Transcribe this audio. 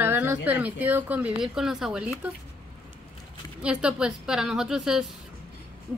Habernos permitido convivir con los abuelitos. Esto pues para nosotros es